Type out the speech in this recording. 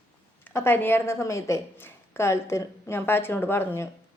ആ പനിയായിരുന്ന സമയത്തെ കാലത്ത് ഞാൻ പാച്ചനോട് പറഞ്ഞു.